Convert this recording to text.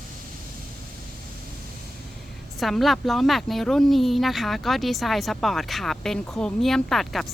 สำหรับล้อแม็กในรุ่นนี้นะคะ ก็ดีไซน์สปอร์ตค่ะ เป็นโครเมียมตัดกับ